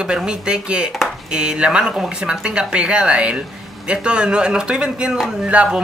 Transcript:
Permite que la mano como que se mantenga pegada a él. Esto no estoy vendiendo un Labo.